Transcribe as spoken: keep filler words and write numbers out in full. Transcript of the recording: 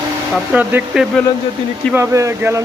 আপনারা দেখতে পেলেন যে তিনি কিভাবে গ্যালান।